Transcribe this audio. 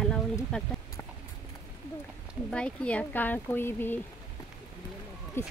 Allow नहीं करता। Bike या कार कोई भी।